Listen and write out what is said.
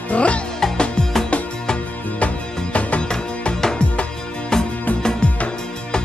Re.